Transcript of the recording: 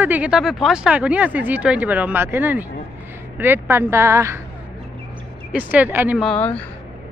देखि तपाईँ फर्स्ट आएको नि अस्ति G20बाट आउनु भएको थिएन नि। Red panda, state animal.